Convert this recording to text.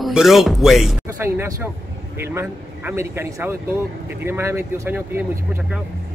Broadway. San Ignacio, el más americanizado de todos, que tiene más de 22 años aquí en el municipio de Chacao.